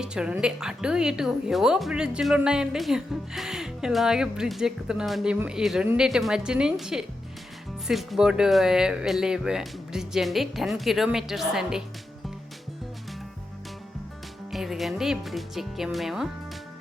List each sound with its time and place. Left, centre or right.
0.0 s a woman's voice: centre
14.5 s a woman's voice: centre